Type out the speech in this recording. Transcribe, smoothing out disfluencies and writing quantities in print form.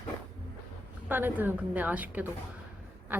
딴 애들은 근데 아쉽게도.